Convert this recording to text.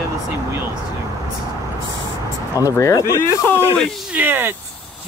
Have the same wheels too. On the rear? Holy shit!